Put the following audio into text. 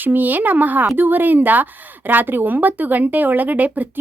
ಲಕ್ಷ್ಮಿಯೇ ನಮಃ. 5:30ರಿಂದ ರಾತ್ರಿ 9 ಗಂಟೆಯೊಳಗಡೆ.